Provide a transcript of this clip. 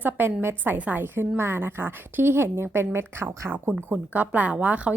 จะเป็นเม็ดใสๆขึ้นมานะคะ ที่เห็นยังเป็นเม็ดขาวๆขุ่นๆก็แปลว่าเขา